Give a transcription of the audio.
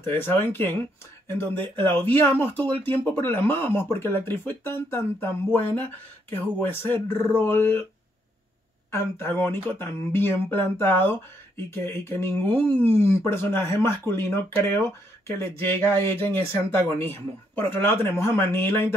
Ustedes saben quién, en donde la odiamos todo el tiempo, pero la amábamos porque la actriz fue tan, tan, tan buena que jugó ese rol antagónico tan bien plantado y que ningún personaje masculino creo que le llega a ella en ese antagonismo. Por otro lado tenemos a Manila,